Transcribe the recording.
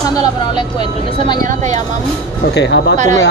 Buscándola, pero no la encuentro. Entonces mañana te llamamos. Okay, how about tú me